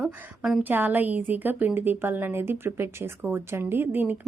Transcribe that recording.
మనం చాలా ఈజీగా పిండి దీపాలను అనేది ప్రిపేర్ చేసుకోవచ్చండి. దీనికి